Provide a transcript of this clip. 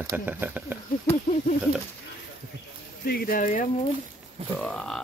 Sí, grabé, amor.